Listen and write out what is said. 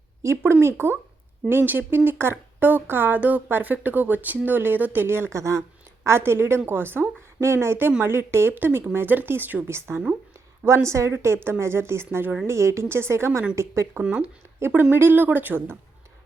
ఇప్పుడు మీకు నేను చెప్పింది కరెక్టో కాదో, పర్ఫెక్ట్గా వచ్చిందో లేదో తెలియాలి కదా. ఆ తెలియడం కోసం నేనైతే మళ్ళీ టేప్తో మీకు మెజర్ తీసి చూపిస్తాను. వన్ సైడ్ టేప్తో మెజర్ తీస్తున్నా చూడండి, 8 ఇంచెసేగా మనం టిక్ పెట్టుకున్నాం. ఇప్పుడు మిడిల్లో కూడా చూద్దాం.